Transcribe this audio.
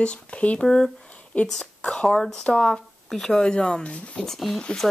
This paper, it's cardstock because it's